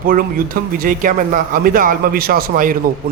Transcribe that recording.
അപ്പോഴും യുദ്ധം വിജയിക്കാമെന്ന അമിത ആത്മവിശ്വാസമായിരുന്നു.